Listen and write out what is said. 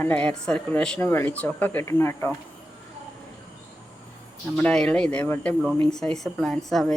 നല്ല എയർ സർക്കുലേഷനും വെളിച്ചമൊക്കെ കിട്ടണം കേട്ടോ. നമ്മുടെ കയ്യിൽ ഇതേപോലത്തെ blooming size plants.